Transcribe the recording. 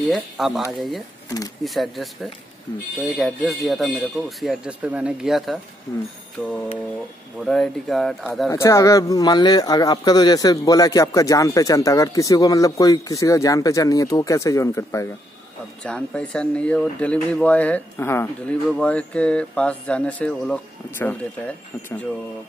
ये आप आ जाइए इस एड्रेस पे। तो एक एड्रेस दिया था मेरे को, उसी एड्रेस पे मैंने गया था। तो voter ID card, आधार। अच्छा, अगर मान ले अगर आपका तो जैसे बोला कि आपका जान पहचान था, अगर किसी को मतलब कोई किसी का जान पहचान नहीं है तो वो कैसे ज्वाइन कर पाएगा? अब जान पहचान नहीं है, वो डिलीवरी बॉय है। हाँ। डिलीवरी बॉय के पास जाने से वो लोग बोल देता है। अच्छा। जो।